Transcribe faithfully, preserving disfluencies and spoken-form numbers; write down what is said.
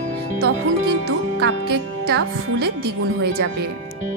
তখন কিন্তু কাপকেকটা ফুলে দ্বিগুণ হয়ে যাবে।